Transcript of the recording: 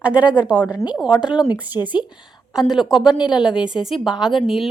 Agar agar పౌడర్ని వాటర్లో mix చేసి అందులో కొబ్బరి నీళ్ళలో వేసేసి బాగా నీళ్ళు.